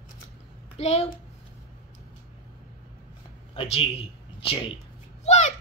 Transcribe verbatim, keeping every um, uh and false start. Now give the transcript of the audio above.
Blue. A G J. What?